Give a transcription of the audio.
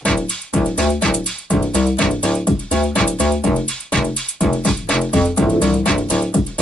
(no speech)